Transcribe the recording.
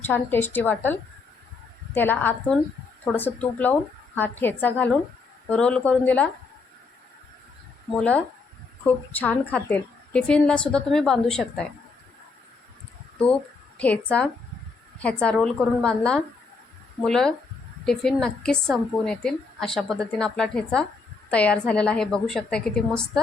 छान टेस्टी वाटेल. त्याला आतून थोडंसं तूप लावून हा ठेचा घालून रोल करून दिला, मुलं खूप छान खातील. टिफिनलासुद्धा तुम्ही बांधू शकताय. तूप, ठेचा ह्याचा रोल करून बांधला, मुलं टिफिन नक्कीच संपवून येतील. अशा पद्धतीने आपला ठेचा तयार झालेला आहे. बघू शकता किती मस्त.